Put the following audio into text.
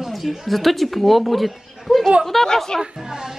Зато тепло будет. Куда пошла?